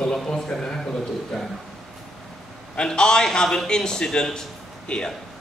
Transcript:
คนละโพสต์กันนะฮะคนละจุดกัน And I have an incident here.